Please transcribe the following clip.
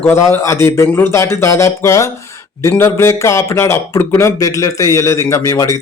గోదావరి అది బెంగళూరు దాటి దాదాపుగా డిన్నర్ బ్రేక్ ఆపినాడు. అప్పుడు కూడా బెడ్లు అయితే వేయలేదు. ఇంకా మేము అడిగితే.